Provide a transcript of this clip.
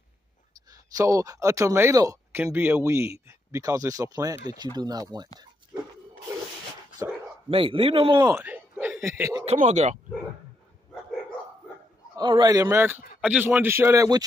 So a tomato can be a weed because it's a plant that you do not want. So, mate, leave them alone. Come on, girl. All righty, America. I just wanted to share that with you.